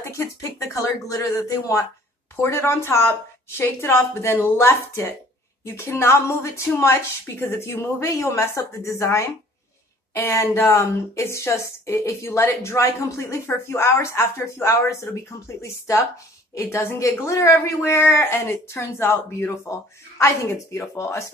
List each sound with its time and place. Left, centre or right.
0.0 s a woman's voice: left